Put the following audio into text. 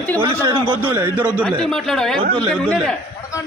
Police station వద్దులే, ఇద్దరు వద్దులే. మాట్లాడు. వద్దులే, వద్దులే.